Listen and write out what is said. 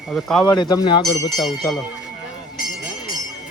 હવે કાવડે તમને આગળ બતાવું, ચાલો.